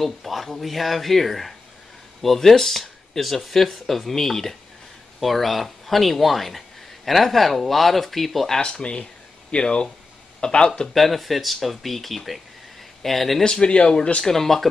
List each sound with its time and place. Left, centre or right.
0.0 s speech: centre
8.5 s speech: left
10.9 s speech: centre
13.4 s speech: left
14.2 s speech: centre